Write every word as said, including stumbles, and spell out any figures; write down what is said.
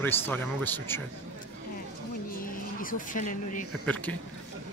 Preistoria, ma che succede? Eh, mo gli, gli soffia nell'orecchio. E perché?